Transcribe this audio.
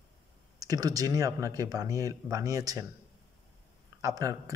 কিন্তু যিনি আপনাকে বানিয়েছেন, আপনার।